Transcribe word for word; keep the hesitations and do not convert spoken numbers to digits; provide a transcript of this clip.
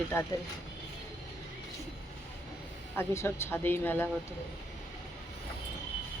তাড়াতাড়ি। আগে সব ছাদেই মেলা হতো।